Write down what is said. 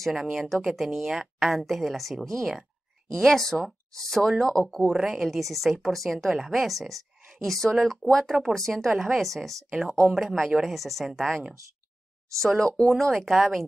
Funcionamiento que tenía antes de la cirugía. Y eso solo ocurre el 16% de las veces y solo el 4% de las veces en los hombres mayores de 60 años. Solo uno de cada